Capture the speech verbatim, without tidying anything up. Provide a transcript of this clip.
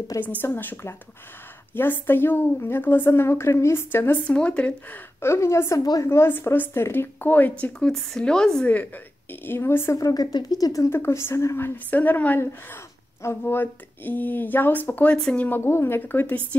Произнесем нашу клятву. Я стою, у меня глаза на мокром месте, она смотрит, у меня с обоих глаз просто рекой текут слезы, и мой супруг это видит, он такой: все нормально, все нормально. Вот, и я успокоиться не могу, у меня какой-то.